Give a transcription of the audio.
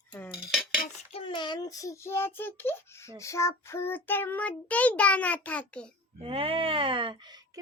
হ্যাঁ। আজকে ম্যাম শিখিয়েছে কি সব ফ্রুটের মধ্যেই দানা থাকে। হ্যাঁ।